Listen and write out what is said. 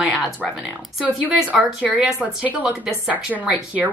My ads revenue. So if you guys are curious, let's take a look at this section right here.